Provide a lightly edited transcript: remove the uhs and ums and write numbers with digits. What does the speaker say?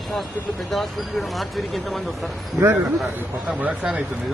Hospital, పెద్ద hospital కూడా మార్చురికి ఎంతమంది వస్తారు? కొత్త మొదటిసారి అవుతుంది.